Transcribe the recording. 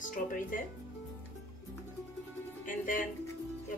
Strawberry there, and then your